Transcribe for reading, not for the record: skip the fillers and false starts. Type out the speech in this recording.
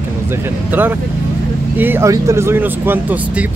Que nos dejen entrar. Y ahorita les doy unos cuantos tips.